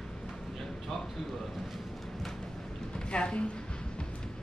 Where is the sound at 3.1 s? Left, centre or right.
Left.